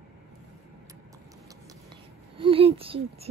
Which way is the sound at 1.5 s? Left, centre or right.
Centre.